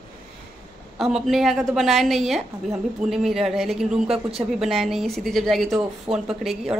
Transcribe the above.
हम अपने यहाँ का तो बनाया नहीं है, अभी हम भी पुणे में ही रह रहे हैं, लेकिन रूम का कुछ अभी बनाया नहीं है। सीधे जब जाएगी तो फ़ोन पकड़ेगी और।